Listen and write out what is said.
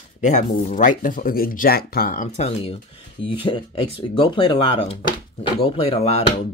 They have moved right the jackpot. I'm telling you. You go play the lotto. Go play the lotto.